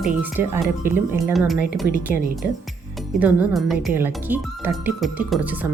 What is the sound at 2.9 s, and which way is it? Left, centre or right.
Speech, centre.